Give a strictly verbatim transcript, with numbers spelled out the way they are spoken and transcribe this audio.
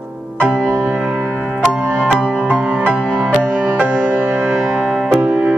(no speech)